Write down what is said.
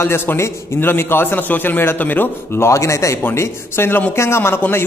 చేసుకోండి. ఇందులో మీకు కావాల్సిన సోషల్ మీడియాతో మీరు లాగిన్ అయితే అయిపోండి. సో ఇందులో ముఖ్యంగా మనకున్న